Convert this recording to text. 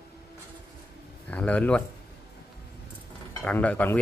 Khá lớn luôn. Răng đợi còn nguyên.